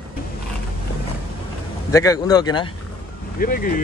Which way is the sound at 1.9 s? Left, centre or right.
Centre.